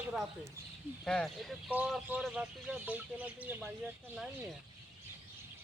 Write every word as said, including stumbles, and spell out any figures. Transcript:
রাতে। হ্যাঁ। এটা করার পরে বাতিজা দইতলা দিয়ে মাইয়া একটা নাই নিয়ে।